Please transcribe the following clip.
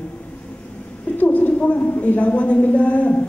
Betul saya jumpa orang. Eh, lawanya gelang.